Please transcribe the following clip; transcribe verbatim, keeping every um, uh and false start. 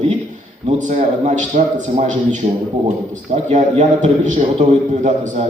Рік, ну це одна четверта, це майже нічого, ви погодитесь, так? Я, я не перебільшую, я готовий відповідати за.